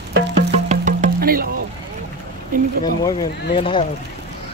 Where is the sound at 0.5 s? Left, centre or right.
Right.